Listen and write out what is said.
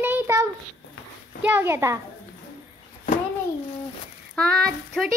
नहीं तब क्या हो गया था? नहीं नहीं, हाँ छोटी।